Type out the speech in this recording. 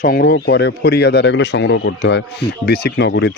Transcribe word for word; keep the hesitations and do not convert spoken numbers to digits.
সংগ্রহ করে ফরিয়াদার এগুলো সংগ্রহ করতে হয় বেসিক নগরী।